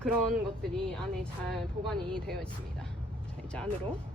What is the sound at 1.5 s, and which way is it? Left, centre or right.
Speech, centre.